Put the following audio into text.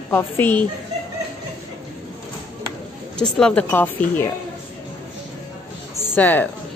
Coffee. Just love the coffee here. So.